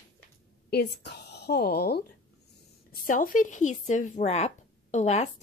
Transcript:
Is called Self-Adhesive Wrap Elastic.